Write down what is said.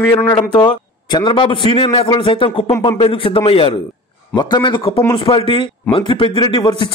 వేయనుండడంతో Chandrababu senior నేతలను సైతం కుప్పం పంపేందుకు సిద్ధమయ్యారు. మొత్తం మీద కుప్పం మున్సిపాలిటీ మంత్రి పెద్దిరెడ్డి వర్సెస్.